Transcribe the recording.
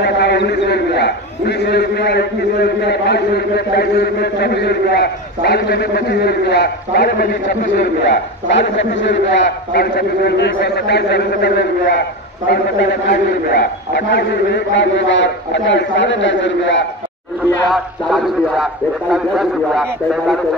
19 रुपया, 20 रुपया, 21 रुपया, 22 रुपया, 23 रुपया, 24 रुपया, 25.5 25 रुपया, 25.5 26 रुपया, 26.5 रुपया, 26.5 रुपया, 27.5 28 रुपया, 28 रुपया, एक बार, दो बार, 28, 28.5 रुपया, 40 रुपया, 41 10 रुपया, 43।